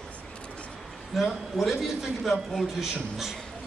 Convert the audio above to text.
Now, whatever you think about politicians,